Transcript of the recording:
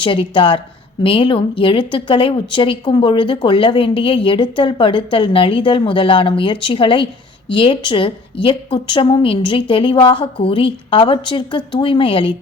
உச்சரித்தார். மேலும் எழுத்துக்களை உச்சரிக்கும் பொழுது கொள்ள வேண்டிய எடுத்தல், படுத்தல், நலிதல் முதலான முயற்சிகளை ஏற்று எக்குற்றமும் இன்றி தெளிவாக கூறி அவற்றிற்கு தூய்மை அளித்தார்.